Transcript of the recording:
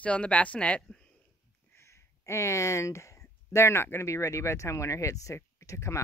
Still in the bassinet, and they're not going to be ready by the time winter hits to come out.